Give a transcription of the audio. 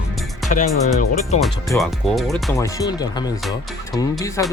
차량을 오랫동안 접해왔고 오랫동안 시운전하면서 정비사들.